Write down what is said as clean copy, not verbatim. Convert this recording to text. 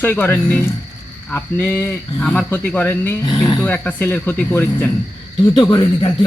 করেননি, আপনি আমার ক্ষতি করেননি, কিন্তু একটা ছেলের ক্ষতি করেছেন। তুই তো করিনি, তাহলে তুই।